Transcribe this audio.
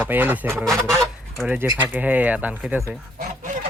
পাইয়া লইছে একরকম করে। আবার এই যে ফাঁকে হ্যাঁ ধান খেতেছে।